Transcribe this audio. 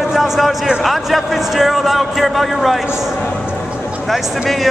$1,000 a year. I'm Jeff Fitzgerald. I don't care about your rights. Nice to meet you.